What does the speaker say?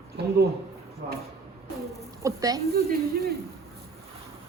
정도. 어때?